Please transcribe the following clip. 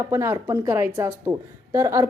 आपण अर्पण करायचा असतो. तर.